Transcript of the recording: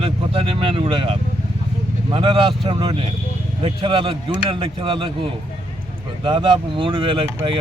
కొత్త డిమాండ్ కూడా కాదు. మన రాష్ట్రంలోనే లెక్చరర్లకు, జూనియర్ లెక్చరర్లకు దాదాపు 3000కు పైగా.